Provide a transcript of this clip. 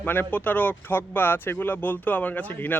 মানে প্রতারক, ঠকবাজ এগুলা বলতেও আমার কাছে ঘৃণা।